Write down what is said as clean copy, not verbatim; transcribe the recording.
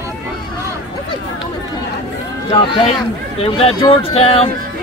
Good job, Peyton. Stay with that Georgetown.